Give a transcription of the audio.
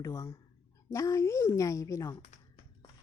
ดวงใหญ่ใหญ่พี่น้อง